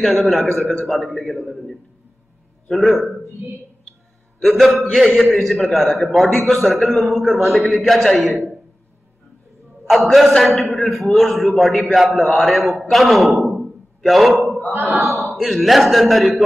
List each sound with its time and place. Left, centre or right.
0.0 s a man's voice: centre
3.4 s a woman's voice: right
4.4 s a man's voice: centre
9.8 s a man's voice: centre